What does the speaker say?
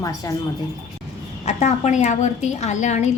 माशांमध्ये. आता आपण यावरती आलं आणि